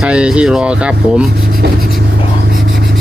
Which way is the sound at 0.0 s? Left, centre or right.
Centre.